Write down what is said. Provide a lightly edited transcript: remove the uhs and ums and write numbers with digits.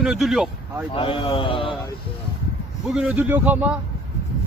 Ödül yok. Hayda. Bugün ödül yok ama.